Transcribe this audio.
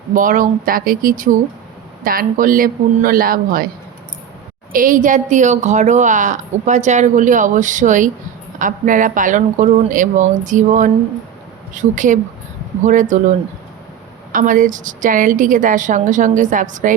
বরং তাকে কিছু দান করলে পুণ্য লাভ হয়। এই জাতীয় ঘরোয়া উপাচারগুলি অবশ্যই আপনারা পালন করুন এবং জীবন সুখে ভরে তুলুন। আমাদের চ্যানেলটিকে তার সঙ্গে সঙ্গে সাবস্ক্রাইব।